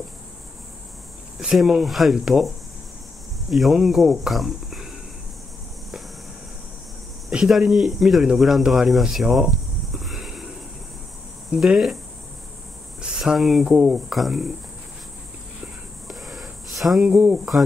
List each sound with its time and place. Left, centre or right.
1.4 s speech: centre
7.2 s speech: centre
11.5 s speech: centre
13.0 s speech: centre
14.0 s speech: centre
16.1 s a sound: centre
17.1 s speech: right